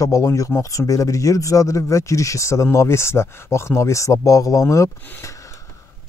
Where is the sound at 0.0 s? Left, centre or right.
Left.